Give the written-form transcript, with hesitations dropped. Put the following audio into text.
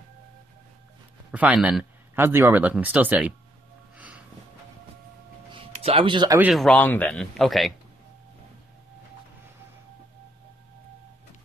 We're fine then. How's the orbit looking? Still steady. So I was just wrong then. Okay.